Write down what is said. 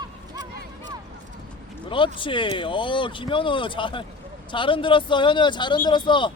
그렇지. 김현우 잘 흔들었어. 현우 잘 흔들었어.